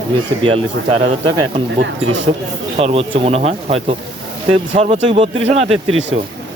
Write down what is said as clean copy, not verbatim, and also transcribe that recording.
হয়েছে 4200, 4000 টাকা, এখন 3200 সর্বোচ্চ মনে হয়, হয়তো সর্বোচ্চ কি 3200 না 3300?